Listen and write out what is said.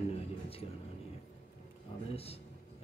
No idea what's going on here. All this.